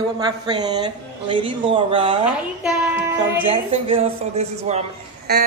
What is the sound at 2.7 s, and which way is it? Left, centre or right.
Child singing, centre.